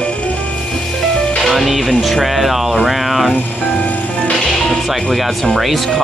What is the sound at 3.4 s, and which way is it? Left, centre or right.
Music, left.